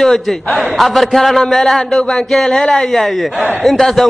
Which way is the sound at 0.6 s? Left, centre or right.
Centre.